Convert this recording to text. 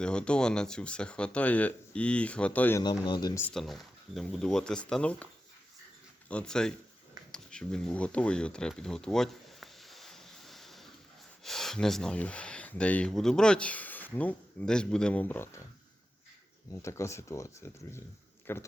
Готова, на цю все хватає і хватає нам на один станок. Будемо будувати станок. Оцей, щоб він був готовий, його треба підготувати. Не знаю, де я їх буду брати. Ну, десь будемо брати. Ну, така ситуація, друзі.